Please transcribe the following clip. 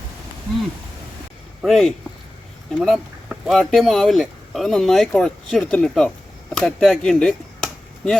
അപ്പോഴേ നമ്മുടെ വാട്ടിയ മാവില്ലേ, അത് നന്നായി കുഴച്ചെടുത്തിട്ടുണ്ട് കേട്ടോ. സെറ്റാക്കിയിട്ടുണ്ട്. ഇനി.